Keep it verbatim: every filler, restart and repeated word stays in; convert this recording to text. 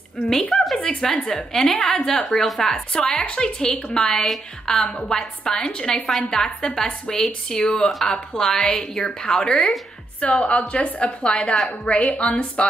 Makeup is expensive and it adds up real fast. So I actually take my um, wet sponge and I find that's the best way to apply your powder. So I'll just apply that right on the spot.